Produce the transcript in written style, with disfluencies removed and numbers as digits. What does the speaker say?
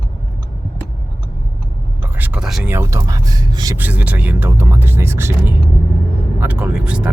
Trochę szkoda, że nie automat. Już się przyzwyczaiłem do automatycznej skrzyni. Aczkolwiek przy